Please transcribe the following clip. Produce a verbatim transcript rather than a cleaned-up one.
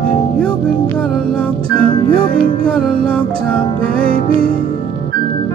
And you've been gone a long time, you've been gone a long time, baby.